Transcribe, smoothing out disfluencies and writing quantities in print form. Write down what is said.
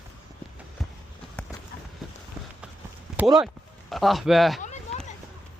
Koray. Ah be.